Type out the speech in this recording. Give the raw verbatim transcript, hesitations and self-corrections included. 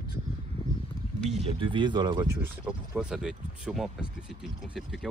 Oui, il y a deux V S dans la voiture, je sais pas pourquoi, ça doit être sûrement parce que c'était une concept car.